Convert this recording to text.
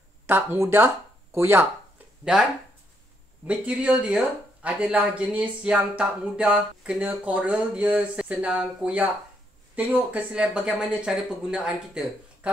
Tak mudah koyak. Dan material dia adalah jenis yang tak mudah kena coral, dia senang koyak. Tengok bagaimana cara penggunaan kita.